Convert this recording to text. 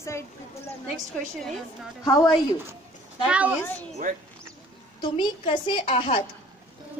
Next question is, how are you? That is, तुम्ही कसे आहात?